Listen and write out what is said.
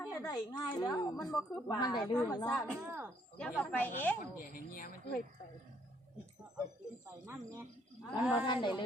ได้ง่ายแล้ว มันบ่คือป่า มันได้ลื่นเนาะ เดี๋ยวก็ไปเอง มันบ่ทันได้